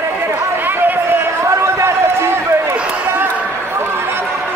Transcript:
Gyere! Karold át a csípőjét!